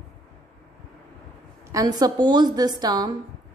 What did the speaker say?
And suppose this term